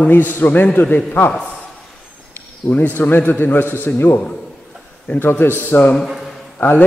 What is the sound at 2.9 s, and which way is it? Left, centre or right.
A man's voice, left.